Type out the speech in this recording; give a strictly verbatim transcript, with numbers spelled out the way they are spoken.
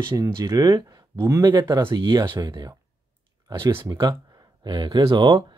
뜻인지를 문맥에 따라서 이해하셔야 돼요. 아시겠습니까? 예, 그래서.